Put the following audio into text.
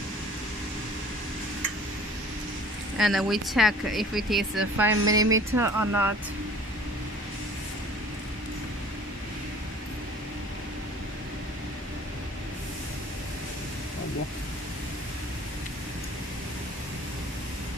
And we check if it is 5 millimeter or not.